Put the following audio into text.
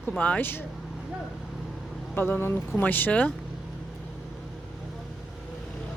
Kumaş. Balonun kumaşı.